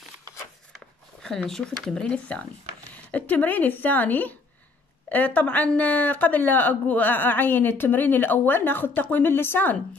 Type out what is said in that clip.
خلينا نشوف التمرين الثاني. التمرين الثاني طبعا قبل لا أعين التمرين الأول ناخذ تقويم اللسان.